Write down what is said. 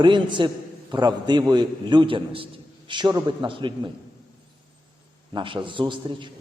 Принцип правдивої людяності. Що робить нас людьми? Наша зустріч.